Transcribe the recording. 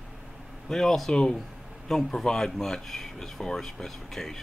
They also don't provide much as far as specifications.